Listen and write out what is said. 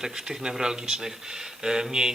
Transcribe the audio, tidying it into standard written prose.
W tych newralgicznych miejscach.